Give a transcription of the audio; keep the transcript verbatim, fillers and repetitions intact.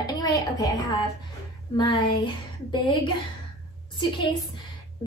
Anyway, okay, I have my big suitcase.